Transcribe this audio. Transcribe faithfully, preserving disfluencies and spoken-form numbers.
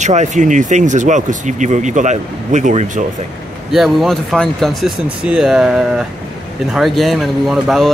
Try a few new things as well, because you've, you've, you've got that wiggle room sort of thing. Yeah, we want to find consistency uh, in our game, and we want to battle.